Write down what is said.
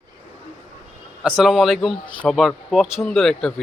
আসসালামু আলাইকুম। সবার পছন্দের একটা।